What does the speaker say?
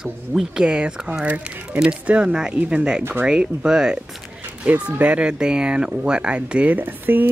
Weak ass car, and it's still not even that great, but it's better than what I did see.